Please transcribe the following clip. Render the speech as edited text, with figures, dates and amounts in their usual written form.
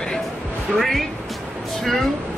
3, 2,